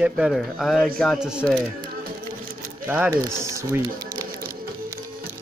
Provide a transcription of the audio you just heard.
Get better, I got to say. That is sweet.